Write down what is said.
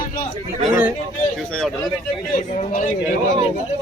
Shivasai hotel.